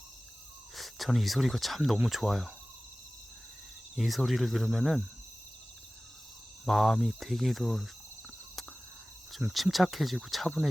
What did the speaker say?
저는 이 소리가 참 너무 좋아요. 이 소리를 들으면은 마음이 되게도 좀 침착해지고 차분해.